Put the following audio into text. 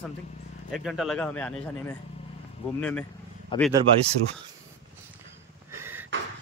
Something 1 घंटा लगा हमें आने जाने में, घूमने में। अभी इधर बारिश शुरू।